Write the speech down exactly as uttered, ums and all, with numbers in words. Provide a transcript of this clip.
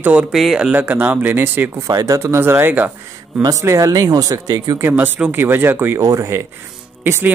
तौर पे अल्लाह का नाम लेने से कोई फ़ायदा तो नज़र आएगा, मसले हल नहीं हो सकते क्योंकि मसलों की वजह कोई और है। इसलिए।